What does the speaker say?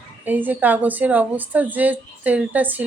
এই যে কাগজের অবস্থা, যে তেলটা ছিল।